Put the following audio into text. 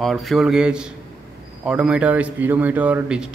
और fuel gauge, odometer, speedometer,